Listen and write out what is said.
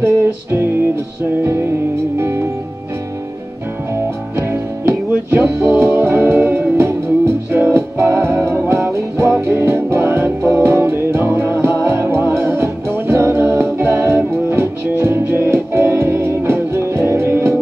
They stay the same. He would jump for her through hoops of fire while he's walking blindfolded on a high wire, knowing none of that would change a thing. Is it any